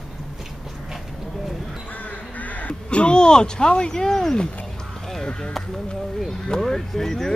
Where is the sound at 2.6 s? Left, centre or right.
Left.